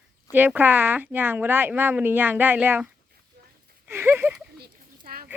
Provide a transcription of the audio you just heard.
เจ็บขาย่างบ่ได้มามื้อนี้ย่างได้แล้ว